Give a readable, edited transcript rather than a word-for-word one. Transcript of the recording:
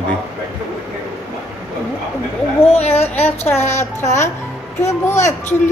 वो ऐसा था कि वो एक्चुअली।